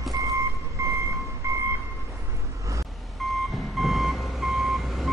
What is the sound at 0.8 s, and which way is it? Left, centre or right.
Train, right.